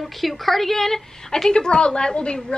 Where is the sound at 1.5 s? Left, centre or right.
Left.